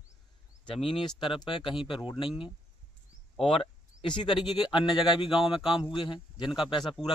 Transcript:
ज़मीनी स्तर पर कहीं पर रोड नहीं है और इसी तरीके के अन्य जगह भी गांव में काम हुए हैं जिनका पैसा पूरा।